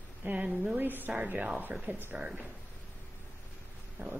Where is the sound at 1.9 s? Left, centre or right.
Right.